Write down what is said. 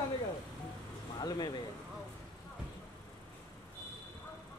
मालूम है भैया।